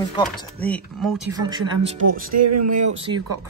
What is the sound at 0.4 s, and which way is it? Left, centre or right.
Speech, centre.